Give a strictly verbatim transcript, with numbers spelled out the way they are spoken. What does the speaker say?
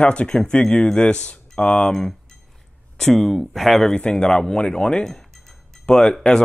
Have to configure this um, to have everything that I wanted on it. But as a